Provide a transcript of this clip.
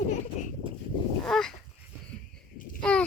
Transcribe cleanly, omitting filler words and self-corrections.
Ah.